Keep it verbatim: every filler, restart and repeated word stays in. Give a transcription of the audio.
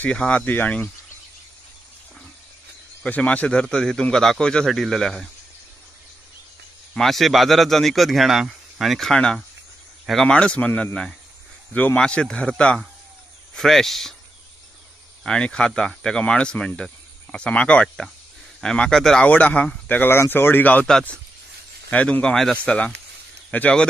हा ती आणि कसे मासे धरतात हे तुमका दाखवच्यासाठी इल्लेले आहे. मासे बाजारात जाऊन विकत घेणा आणि खाणा हेका माणूस म्हणत नाही. जो मासे धरता फ्रेश आणि खाता त्याका माणूस म्हणतात असं माका वाटता. आणि माका तर आवड आहा, त्याका लागून चवड ही गावताच, हे तुमका माहीत आसतला. ह्याच्या अगोदर.